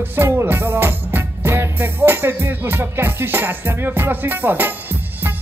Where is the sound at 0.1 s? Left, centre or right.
Right.